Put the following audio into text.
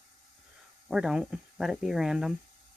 Or don't. Let it be random.